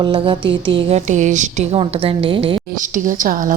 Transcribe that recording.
పుల్లగా తీతీగా టేస్టీగా ఉంటుందండి. టేస్టీగా చాలా.